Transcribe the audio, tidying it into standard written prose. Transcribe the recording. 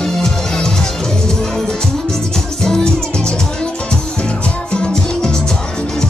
All the times to keep it fun, to get you all like. Care for me, what you talking.